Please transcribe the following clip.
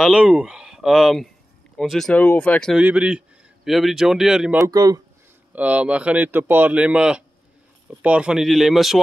Hallo. Ons is nou, of ek's nou hier weer by die John Deere, die Moco. Ek gaan net 'n paar lemme, 'n paar van hierdie lemme.